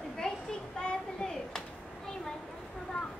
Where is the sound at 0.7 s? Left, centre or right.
Centre.